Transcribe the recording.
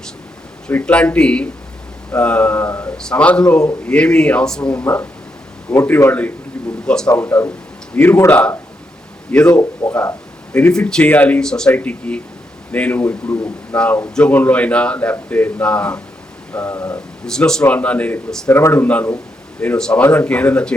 So ఇట్లాంటి సమాజంలో ఏమి అవసరం ఉన్నా రోటరీ వాళ్ళు ఎప్పటికీ ముందుకు వస్తూ ఉంటారు. మీరు కూడా ఏదో ఒక బెనిఫిట్ చేయాలి సొసైటీకి. నేను ఇప్పుడు నా ఉద్యోగంలో అయినా లేకపోతే నా బిజినెస్లో అన్నా నేను ఇప్పుడు స్థిరపడి ఉన్నాను, నేను సమాజానికి ఏదైనా.